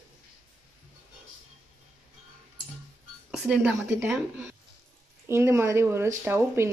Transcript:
Cylinder அமர்த்திட்டேன். இந்த மாதிரி ஒரு ஸ்டவ் பின்.